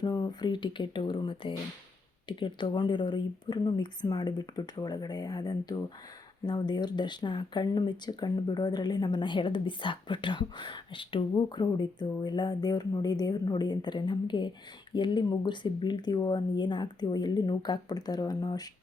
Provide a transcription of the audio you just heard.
Free ticket ಅವರು ಮತ್ತು ticket ತೊಗೊಂಡಿರೋರು ಇಬ್ಬರೂ ಮಿಕ್ಸ್ ಮಾಡಿ ಬಿಟ್ಬಿಟ್ರು ಒಳಗಡೆ. ಅದಂತೂ ನಾವು ದೇವ್ರ ದರ್ಶನ ಕಣ್ಣು ಮುಚ್ಚಿ ಕಣ್ಣು ಬಿಡೋದ್ರಲ್ಲಿ ನಮ್ಮನ್ನು ಎಳೆದು ಬಿಸಾಕಿಬಿಟ್ರು. ಅಷ್ಟು ಕ್ರೌಡಿತ್ತು. ಎಲ್ಲ ದೇವ್ರು ನೋಡಿ ದೇವ್ರು ನೋಡಿ ಅಂತಾರೆ. ನಮಗೆ ಎಲ್ಲಿ ಮುಗ್ಗುರಿಸಿ ಬೀಳ್ತೀವೋ, ಏನಾಗ್ತೀವೋ, ಎಲ್ಲಿ ನೂಕಾಕ್ಬಿಡ್ತಾರೋ ಅನ್ನೋ ಅಷ್ಟು.